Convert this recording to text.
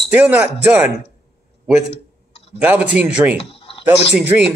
Still not done with Velveteen Dream. Velveteen Dream.